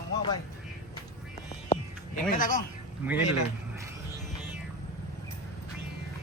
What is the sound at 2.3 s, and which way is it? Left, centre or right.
Speech, left.